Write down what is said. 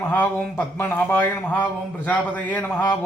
நமஹ. ஓம் பத்மநாபாய நமஹ. ஓம் பிரஜாபதயே நமஹ.